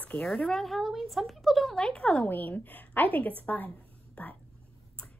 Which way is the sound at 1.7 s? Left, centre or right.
Centre.